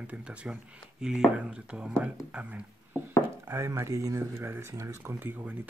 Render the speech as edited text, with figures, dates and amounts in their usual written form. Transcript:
En tentación, y líbranos de todo mal. Amén. Ave María, llena de gracia, el Señor es contigo, bendita